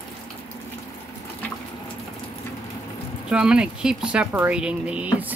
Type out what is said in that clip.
So I'm going to keep separating these.